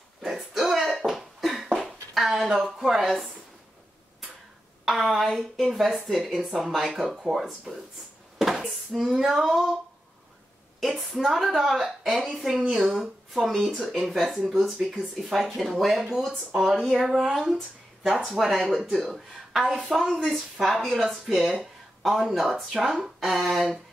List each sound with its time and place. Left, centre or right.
0.2 s beatboxing: centre
4.8 s a woman's voice: centre
8.4 s a sound: centre
10.8 s speech: centre